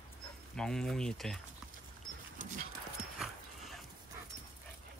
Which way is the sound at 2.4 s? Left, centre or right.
Right.